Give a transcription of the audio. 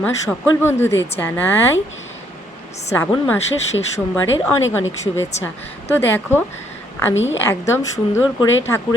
আমার সকল বন্ধুদের জানাই শ্রাবণ মাসের শেষ সোমবারের অনেক অনেক শুভেচ্ছা। তো দেখো, আমি একদম সুন্দর করে ঠাকুরের।